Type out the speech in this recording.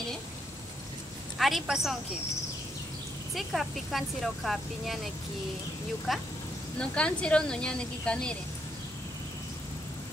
Ari pasonki. Tsika pikantsiroka piñaneki yuka? Nokantsiro noñaneki kaniri.